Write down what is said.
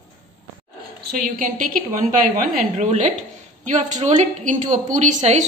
So you can take it one by one and roll it. You have to roll it into a poori size.